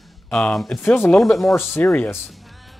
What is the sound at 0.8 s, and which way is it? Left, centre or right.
Speech, left.